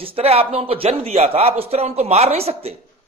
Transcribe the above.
जिस तरह आपने उनको जन्म दिया था, आप उस तरह उनको मार नहीं सकते।